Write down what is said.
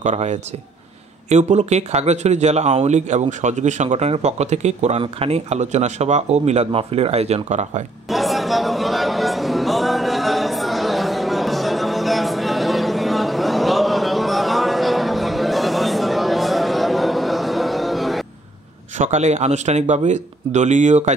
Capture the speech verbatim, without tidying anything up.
করা হয়েছে। এ উপলক্ষে খাগড়াছড়ি জেলা আওয়ামী লীগ এবং সহযোগী সংগঠনের পক্ষ থেকে কোরআন খানি আলোচনা সভা ও মিলাদ মাহফিলের আয়োজন করা হয়। সকালে আনুষ্ঠানিকভাবে দলীয়।